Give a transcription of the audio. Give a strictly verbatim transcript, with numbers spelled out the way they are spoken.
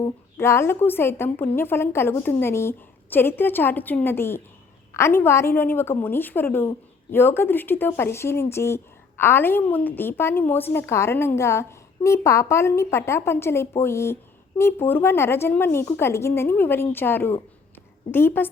రాళ్లకు సైతం పుణ్యఫలం కలుగుతుందని చరిత్ర చాటుచున్నది అని వారిలోని ఒక మునీశ్వరుడు యోగ దృష్టితో పరిశీలించి ఆలయం ముందు దీపాన్ని మోసిన కారణంగా నీ పాపాలన్నీ పటాపంచలైపోయి నీ పూర్వ నరజన్మ నీకు కలిగిందని వివరించారు. దీప.